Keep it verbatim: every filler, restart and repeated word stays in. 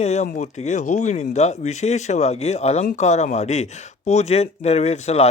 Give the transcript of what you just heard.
ಮೂರ್ತಿಗೆ ಹೂವಿನಿಂದ ವಿಶೇಷವಾಗಿ ಅಲಂಕಾರ ಮಾಡಿ ಪೂಜೆ ನೆರವೇರಿಸಲಾಯಿತು.